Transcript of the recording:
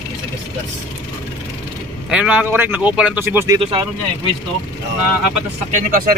Sa gas-gas. Ayun mga kakorek, nag-upa lang to si boss dito sa ano niya eh, pwesto. Na apat na sasakyan niya kasi.